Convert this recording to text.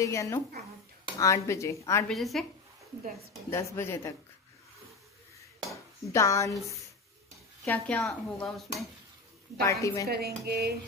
अन्नू 8 बजे, 8 बजे से 10 बजे तक डांस क्या क्या होगा उसमें पार्टी में करेंगे।